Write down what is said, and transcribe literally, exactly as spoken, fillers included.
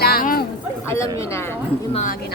Lang, alam nyo na yung mga.